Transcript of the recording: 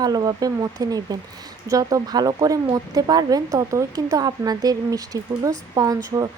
ভালোভাবে মথে নেবেন। যত ভালো করে মথতে পারবেন ততই কিন্তু আপনাদের মিষ্টিগুলো স্পঞ্জ।